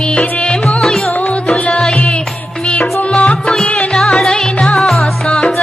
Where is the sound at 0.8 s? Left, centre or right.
Centre.